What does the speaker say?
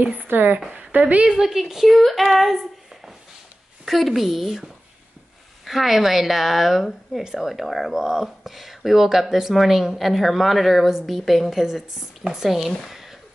Easter. The bee's looking cute as could be. Hi, my love. You're so adorable. We woke up this morning and her monitor was beeping because it's insane.